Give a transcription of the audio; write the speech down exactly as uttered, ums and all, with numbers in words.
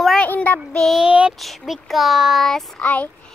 We're in the beach because I.